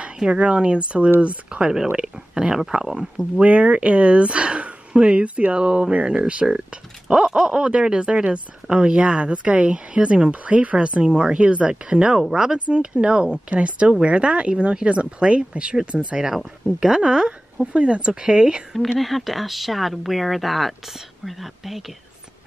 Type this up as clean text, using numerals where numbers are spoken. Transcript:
Your girl needs to lose quite a bit of weight, and I have a problem. Where is my Seattle Mariners shirt? Oh, there it is, there it is. Oh yeah, this guy, he doesn't even play for us anymore. He is a Cano, Robinson Cano. Can I still wear that even though he doesn't play? My shirt's inside out. I'm gonna. Hopefully that's okay. I'm gonna have to ask Shad where that bag is.